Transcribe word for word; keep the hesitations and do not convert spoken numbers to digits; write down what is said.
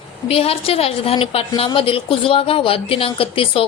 बिहारची राजधानी पाटणामधील कुजवा गावात दिनांक तीस.